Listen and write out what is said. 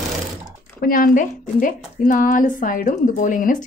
അപ്പോൾ ഞാൻ ഇതിന്റെ ഈ നാല് സൈഡും ഇതുപോലെ ഇങ്ങനെ